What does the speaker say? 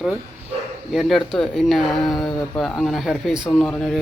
എന്റെ അടുത്ത് ഇന്ന അങ്ങനെ ഹെർപ്പീസ് എന്ന് പറഞ്ഞൊരു.